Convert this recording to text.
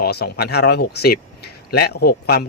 2560 และ 6 ความ